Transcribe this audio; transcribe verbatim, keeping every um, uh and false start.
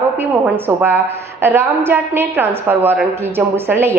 આરોપી મોહન શોભા રામ જાટને ટ્રાન્સફર વોરંટથી જંબુસર લઈ.